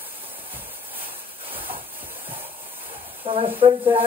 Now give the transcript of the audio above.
So I'm going to sprinkle.